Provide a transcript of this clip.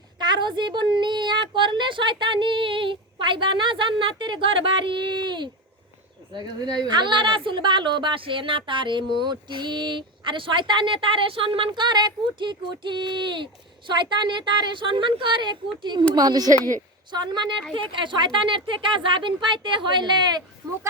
কারো জীবন নিয়া করলে শয়তানি, পাইবা না জান্নাতের ঘর বাড়ি। আল্লাহ রাসুল ভালোবাসে না তারে মোটি, আরে শয়তানে তারে সম্মান করে কুঠি কুঠি, শয়তানে তারে সম্মান করে কুঠি কুঠি। সম্মানের থেকে শয়তানের থেকে জাবিন পাইতে হইলে মুকা।